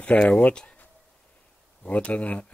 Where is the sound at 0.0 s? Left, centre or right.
Left.